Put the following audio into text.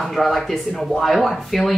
Under eye like this in a while. I'm feeling